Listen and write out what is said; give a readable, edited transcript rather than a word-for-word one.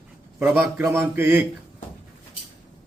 प्रभाग क्रमांक 1.